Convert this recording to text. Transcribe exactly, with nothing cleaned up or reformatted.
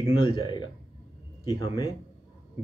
Signal जाएगा कि हमें।